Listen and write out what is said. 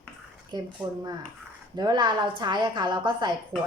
เข้มข้นมาก เดี๋ยวเวลาเราใช้อะค่ะ เราก็ใส่ขวด